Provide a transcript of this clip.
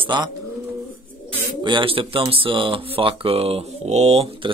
Asta. Îi așteptăm să facă ouă. Trebuie.